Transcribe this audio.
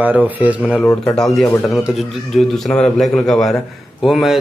Wire और face मैंने load कर डाल दिया बटन में। तो जो दूसरा मेरा ब्लैक कलर का वायर है वो मैं।